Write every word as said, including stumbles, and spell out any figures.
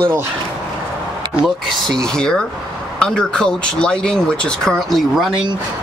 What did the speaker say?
Little look see here. Undercoach lighting, which is currently running.